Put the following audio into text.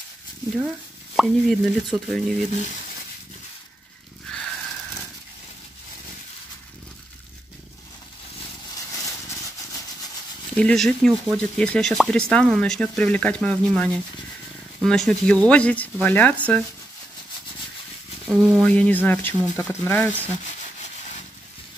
Да? Тебя не видно, лицо твое не видно. И лежит, не уходит. Если я сейчас перестану, он начнет привлекать мое внимание. Он начнет елозить, валяться. О, я не знаю, почему ему так это нравится.